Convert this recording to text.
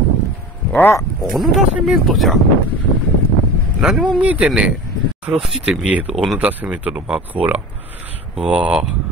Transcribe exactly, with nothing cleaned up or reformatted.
あ、小野田セメントじゃん。何も見えてねえ。かろうじて見える、小野田セメントのマーク、ほら。うわぁ。